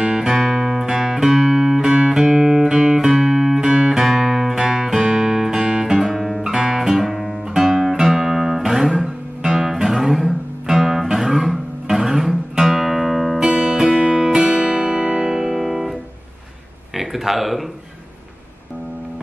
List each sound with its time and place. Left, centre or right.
0.0 s music: centre
3.1 s music: centre
5.0 s guitar: centre
6.0 s guitar: centre
13.4 s music: right
15.3 s music: centre
16.9 s a sound: centre